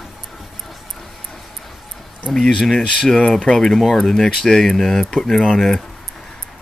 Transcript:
I'll be using this probably tomorrow or the next day, and putting it on a